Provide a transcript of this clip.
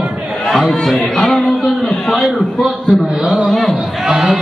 I would say. I don't know if they're going to fight or fuck tonight. I don't know.